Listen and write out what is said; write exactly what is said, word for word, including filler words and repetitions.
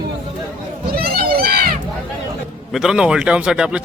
मित्रांनो, होल्ट्यासाठी आपले.